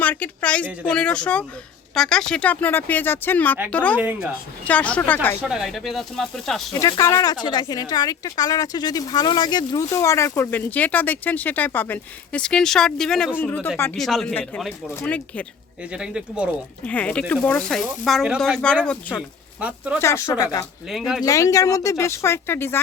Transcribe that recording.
Market price 1500 টাকা, সেটা আপনারা পেয়ে যাচ্ছেন মাত্র 400 টাকায়। 400 টাকা এটা পেয়ে যাচ্ছেন মাত্র 400। এটা কালার আছে দেখেন, এটা আরেকটা কালার আছে। যদি ভালো লাগে দ্রুত অর্ডার করবেন, যেটা দেখছেন সেটাই পাবেন। স্ক্রিনশট দিবেন এবং দ্রুত পাঠিয়ে দিবেন। দেখেন অনেক বড় অনেক ঘের। এই যেটা কিন্তু একটু বড়। হ্যাঁ, এটা একটু বড় সাইজ, 12 10 12 বছর। মাত্র 400 টাকা। লেহেঙ্গার মধ্যে বেশ কয়েকটা ডিজাইন।